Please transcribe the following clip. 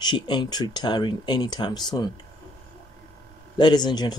She ain't retiring anytime soon. Ladies and gentlemen.